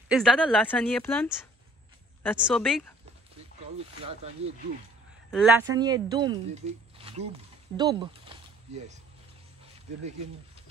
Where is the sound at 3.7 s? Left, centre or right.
Centre.